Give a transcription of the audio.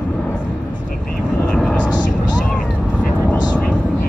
The B-1 is a supersonic, variable sweep.